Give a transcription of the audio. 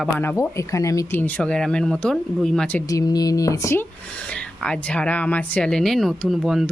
বানাবো। এখানে আমি 300 গ্রামের মতন রুই মাছের ডিম নিয়ে নিয়েছি। আর যারা আমার চ্যানেলে নতুন বন্ধু